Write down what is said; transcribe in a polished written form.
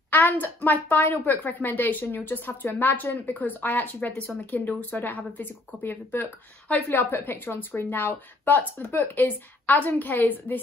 And my final book recommendation, you'll just have to imagine, because I actually read this on the Kindle, so I don't have a physical copy of the book. Hopefully I'll put a picture on screen now. But the book is Adam Kay's This